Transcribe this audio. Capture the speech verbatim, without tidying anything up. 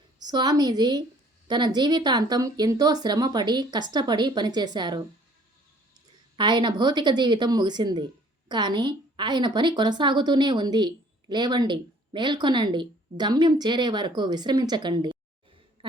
స్వామీజీ తన జీవితాంతం ఎంతో శ్రమపడి, కష్టపడి పనిచేశారు. ఆయన భౌతిక జీవితం ముగిసింది. కానీ ఆయన పని కొనసాగుతూనే ఉంది. లేవండి, మేల్కొనండి, గమ్యం చేరే వరకు విశ్రమించకండి.